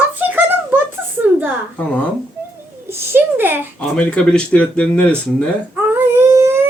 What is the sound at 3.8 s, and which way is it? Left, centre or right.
Speech, centre.